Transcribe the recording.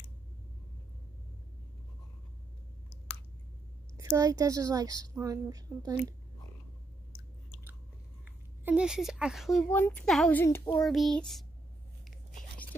I feel like this is like slime or something. And this is actually 1,000 Orbeez. If you guys